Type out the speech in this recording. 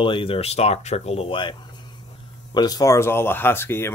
Their stock trickled away. But as far as all the Husky, I